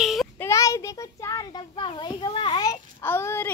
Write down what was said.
तो गाइस देखो चार डब्बा हो गवा है और।